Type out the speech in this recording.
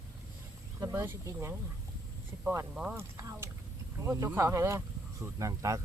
ระเบิดสิกินหยังล่ะสิป้อนบ่ เขา โอ้จุกเขาให้เลย สูตรนางตัก